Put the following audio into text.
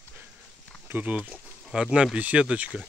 Тут вот одна беседочка.